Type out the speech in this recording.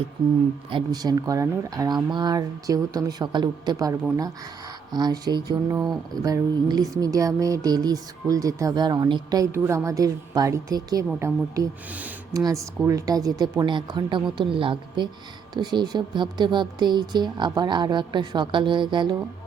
Admission করানোর। আর আমার যেহেতু আমি সকালে উঠতে পারবো না, সেই জন্য এবার ওই ইংলিশ মিডিয়ামে ডেলি স্কুল যেতে হবে, আর অনেকটাই দূর আমাদের বাড়ি থেকে, মোটামুটি স্কুলটা যেতে 0.75 ঘন্টা মতন লাগবে। তো সেই সব ভাবতে ভাবতে এই যে আবার আরও একটা সকাল হয়ে গেল।